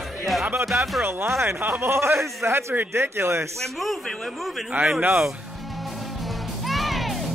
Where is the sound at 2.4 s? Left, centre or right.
Right.